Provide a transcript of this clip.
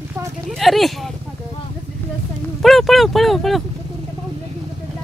अरे पळव पळव पळव पळव.